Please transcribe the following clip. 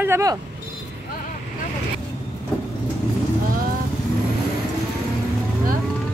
যাব।